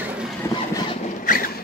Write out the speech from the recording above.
(no speech)